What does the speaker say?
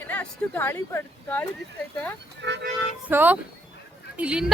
ಅಷ್ಟು ಗಾಳಿ ಬೀಸ್ತೈತೆ. ಸೊ ಇಲ್ಲಿಂದ.